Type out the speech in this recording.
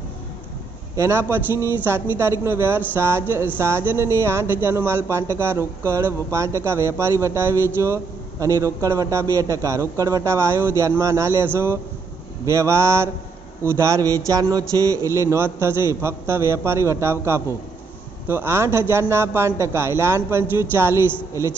એના પછીની સાતમી તારીખનો વ્યવહાર, સાજનને 8,000નો માલ 5% રોકડ, 5% વેપારી વટાવે વેચ્યો અને રોકડ વટાવ 2%. રોકડ વટાવ આવ્યો, ધ્યાનમાં ના લેશો, વ્યવહાર ઉધાર વેચાણનો છે એટલે નોંધ થશે, ફક્ત વેપારી વટાવ કાપો. તો 8,000ના 5% એટલે 8 પંચું 40, એટલે.